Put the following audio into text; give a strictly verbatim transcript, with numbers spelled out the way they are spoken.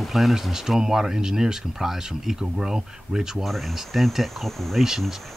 Planners and stormwater engineers comprised from EcoGro, Ridgewater, and Stantec Corporations.